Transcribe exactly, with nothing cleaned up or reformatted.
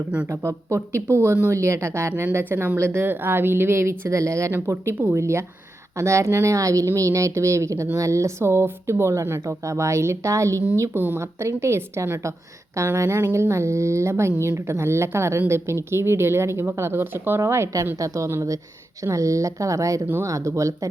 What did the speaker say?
കേട്ടോ. അപ്പോൾ പൊട്ടിപ്പോവൊന്നുമില്ല കേട്ടോ. കാരണം എന്താ വെച്ചാൽ നമ്മളിത് ആവിയിൽ വേവിച്ചതല്ലേ, കാരണം പൊട്ടിപ്പോവില്ല. അത് കാരണമാണ് ആവിയിൽ മെയിനായിട്ട് വേവിക്കുന്നത്. നല്ല സോഫ്റ്റ് ബോളാണ് കേട്ടോ. വായിലിട്ടാൽ അലിഞ്ഞു പോകും, അത്രയും ടേസ്റ്റാണ് കേട്ടോ. കാണാനാണെങ്കിൽ നല്ല ഭംഗിയുണ്ട് കേട്ടോ, നല്ല കളറുണ്ട്. ഇപ്പം എനിക്ക് ഈ വീഡിയോയിൽ കാണിക്കുമ്പോൾ കളർ കുറച്ച് കുറവായിട്ടാണ് കേട്ടോ തോന്നുന്നത്, പക്ഷെ നല്ല കളറായിരുന്നു. അതുപോലെ തന്നെ.